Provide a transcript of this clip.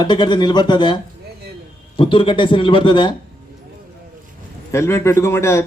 కట్ట కడితే నిలబడుతుందా? పుత్తూరు కట్టేస్తే నిలబడుతుందా? హెల్మెట్ పెట్టుకోమంటే.